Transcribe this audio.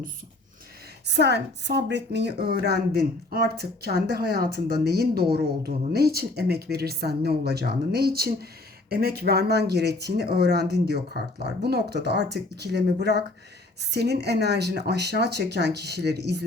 Sen sabretmeyi öğrendin. Artık kendi hayatında neyin doğru olduğunu, ne için emek verirsen ne olacağını, ne için emek vermen gerektiğini öğrendin diyor kartlar. Bu noktada artık ikilemi bırak. Senin enerjini aşağı çeken kişileri izle.